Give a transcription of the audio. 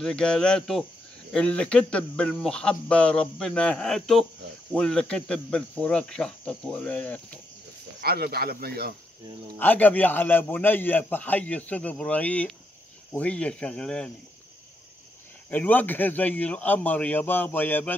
رجالاته، اللي كتب بالمحبة ربنا هاته، واللي كتب بالفراق شحطت ولاياته. عجب على بني. عجبي على بنية في حي سيد إبراهيم وهي شغلاني، الوجه زي القمر يا بابا يا.